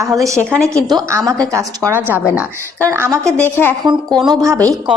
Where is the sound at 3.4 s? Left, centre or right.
Centre.